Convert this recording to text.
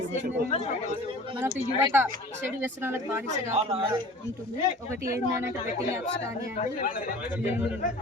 మనకు యువత చెడు వ్యసనాలకు బానిస కాకుండా ఉంటుంది. ఒకటి ఏంటంటే బెట్టింగ్ యాప్స్ కానివ్వండి.